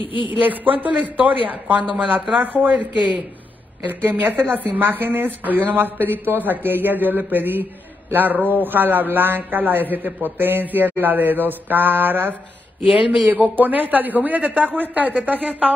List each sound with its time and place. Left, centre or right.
0.4 s a man's voice: right